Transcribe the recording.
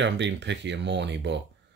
I'm being picky and moany, but